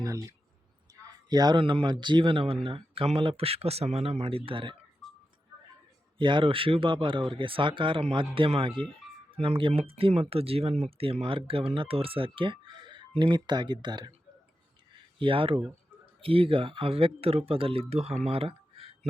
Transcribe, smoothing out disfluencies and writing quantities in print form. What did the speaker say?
ನಲ್ಲಿ ಯಾರು ನಮ್ಮ ಜೀವನವನ್ನು ಕಮಲ ಪುಷ್ಪ ಸಮಾನ ಮಾಡಿದ್ದಾರೆ, ಯಾರು ಶಿವಬಾಬಾರವ್ರಿಗೆ ಸಾಕಾರ ಮಾಧ್ಯಮ ಆಗಿ ನಮಗೆ ಮುಕ್ತಿ ಮತ್ತು ಜೀವನ್ಮುಕ್ತಿಯ ಮಾರ್ಗವನ್ನು ತೋರ್ಸೋಕ್ಕೆ ನಿಮಿತ್ತ ಆಗಿದ್ದಾರೆ, ಯಾರು ಈಗ ಅವ್ಯಕ್ತ ರೂಪದಲ್ಲಿದ್ದು ಹಮಾರ.